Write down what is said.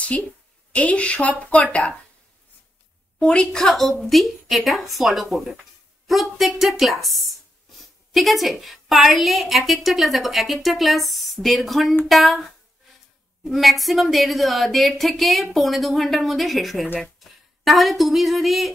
এই সব কটা পরীক্ষা অবধি এটা ফলো করবে প্রত্যেকটা ক্লাস, ঠিক আছে? পারলে এক একটা ক্লাস দেখো, এক একটা ক্লাস 1.5 ঘন্টা ম্যাক্সিমাম, 1.5 থেকে 1.75 ঘন্টার মধ্যে শেষ হয়ে যায়। তাহলে তুমি যদি